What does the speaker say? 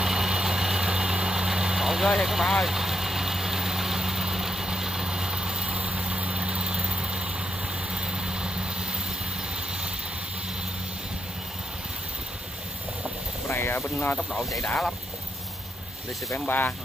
Cộ ghê thì các bạn ơi. Con này bên tốc độ chạy đã lắm. DCM3.